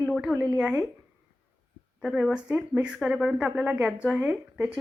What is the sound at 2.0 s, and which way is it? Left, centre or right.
Speech, centre.